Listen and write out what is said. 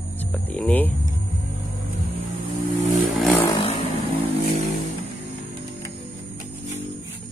Seperti ini.